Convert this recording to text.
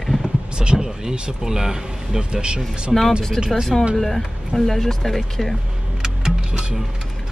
Ça change rien, ça, pour l'offre d'achat, il me semble qu'elle nous avait Non, puis de toute déjà façon, on l'ajuste avec. Dit. C'est ça.